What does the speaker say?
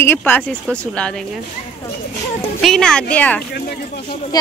के पास इसको सुला देंगे, ठीक ना आद्या?